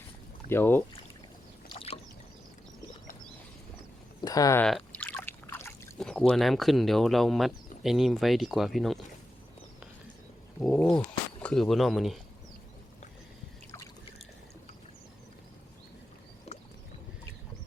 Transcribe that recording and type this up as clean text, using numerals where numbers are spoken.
เดี๋ยว ถ้ากลัวน้ำขึ้น เดี๋ยวเรามัดไอ้นี่ไว้ดีกว่าพี่น้อง โอ้ คือบ่น้อมื้อนี้